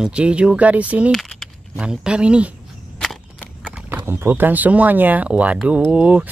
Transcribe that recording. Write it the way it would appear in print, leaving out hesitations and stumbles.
Kunci juga di sini. Mantap ini. Kita kumpulkan semuanya. Waduh.